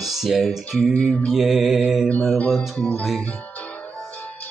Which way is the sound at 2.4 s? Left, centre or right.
Centre.